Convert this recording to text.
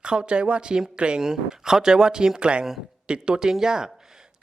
เข้าใจว่าทีมแกร่งติดตัวจริงยาก